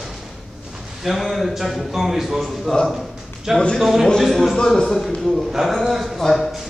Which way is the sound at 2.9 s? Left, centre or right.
Centre.